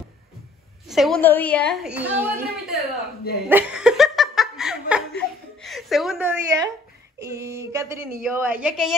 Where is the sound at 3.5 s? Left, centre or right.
Centre.